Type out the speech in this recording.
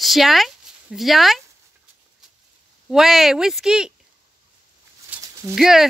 Chien, viens. Ouais, whisky. Good.